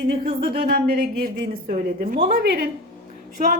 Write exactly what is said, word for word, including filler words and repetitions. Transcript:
Hızlı dönemlere girdiğini söyledi. Mola verin. Şu an